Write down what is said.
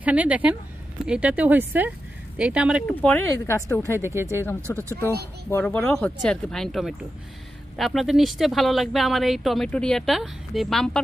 এখানে দেখেন এটাতেও হয়েছে, এইটা আমার একটু পরে এই গাছটা উঠাই দেখে যে এরকম ছোট ছোট বড় বড় হচ্ছে আর কি ভাইন টমেটো। তা আপনাদের নিশ্চয়ই ভালো লাগবে আমার এই টমেটোর ইয়াটা, এই বাম্পার।